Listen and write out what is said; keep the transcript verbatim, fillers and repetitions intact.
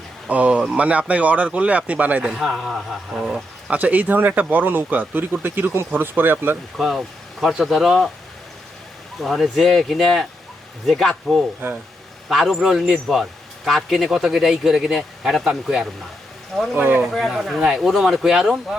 ও, মানে আপনাকে অর্ডার করলে আপনি বানাই দেন? হ্যাঁ হ্যাঁ হ্যাঁ। ও আচ্ছা, এই ধরনের একটা বড় নৌকা তৈরি করতে কিরকম খরচ পড়ে আপনার? খ- খরচা ধরো ওখানে যে কিনে যে গাঁথবো হ্যাঁ তার উপরে হলো নির্ভর, কাঠ কিনে কত কিনে ই করে কিনে, সেটা তো আমি কই আরুম না। ও। না, অনুমান কই আরুম।